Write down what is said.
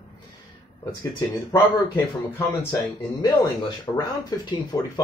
Let's continue. The proverb came from a common saying in Middle English around 1545.